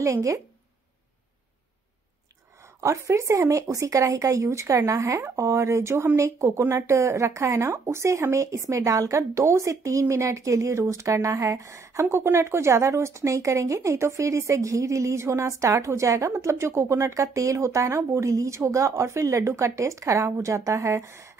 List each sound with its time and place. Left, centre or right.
0.0 s speech: right
2.8 s speech: right
7.5 s speech: right